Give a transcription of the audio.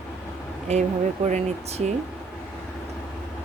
এইভাবে করে নিচ্ছি।